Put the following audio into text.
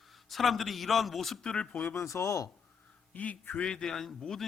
사람들이 이러한 모습들을 보면서 이 교회에 대한 모든